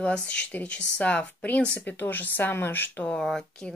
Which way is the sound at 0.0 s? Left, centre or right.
Centre.